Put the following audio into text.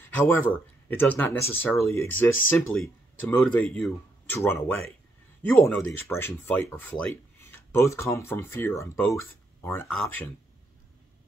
However, it does not necessarily exist simply to motivate you to run away. You all know the expression fight or flight. Both come from fear and both are an option.